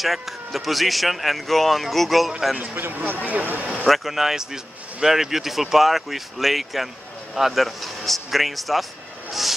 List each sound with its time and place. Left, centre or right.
0.0 s speech: centre
2.7 s speech: right
3.8 s speech: centre